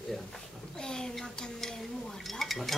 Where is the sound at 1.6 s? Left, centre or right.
Centre.